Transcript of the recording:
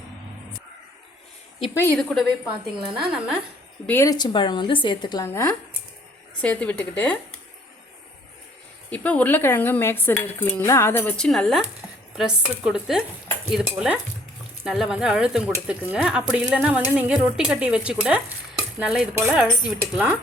இப்போ இது கூடவே பார்த்திங்கன்னா நம்ம பேரிச்சம்பழம் வந்து சேர்த்துக்கலாங்க. சேர்த்து விட்டுக்கிட்டு இப்போ உருளைக்கிழங்கு மேக்ஸர் இருக்கு இல்லைங்களா, அதை வச்சு நல்லா ப்ரெஸ் கொடுத்து இது போல் நல்லா வந்து அழுத்தம் கொடுத்துக்குங்க. அப்படி இல்லைன்னா வந்து நீங்கள் ரொட்டி கட்டி வச்சு கூட நல்லா இது போல் அழுத்தி விட்டுக்கலாம்.